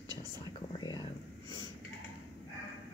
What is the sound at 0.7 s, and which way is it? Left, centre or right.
Mantra, centre.